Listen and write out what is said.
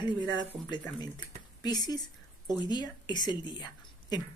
Liberada completamente. Piscis, hoy día es el día.